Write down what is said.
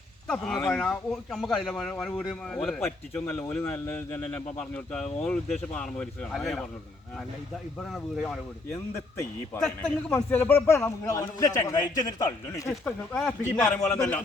നമുക്കറിയില്ല ഓനെ വീട്. ഓലെ പറ്റിച്ചൊന്നല്ല, ഓല് നല്ല തന്നെ ഇപ്പൊ പറഞ്ഞു കൊടുത്ത ഓ ഉദ്ദേശം പാറമ്പ പലിശ ഞാൻ പറഞ്ഞു കൊടുക്കുന്നത്. അല്ല, ഇതാ ഇവിടെയാണ് വീട്, ഓനെ വീട്. എന്തത്തെ ഈ പറയുന്നത്? നിങ്ങൾക്ക് മനസ്സിലായില്ല, ഇവിടെ വീട് ഓനെ വീട്. ചങ്ങായി, ഇജ്ജ് എന്നിട്ട് തള്ളണ. ഈ പറയും പോലെ ഒന്നല്ല.